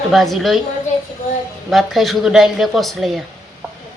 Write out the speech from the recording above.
ভাজি লই ভাত খাই শুধু ডাইল দিয়ে কষলাইয়া।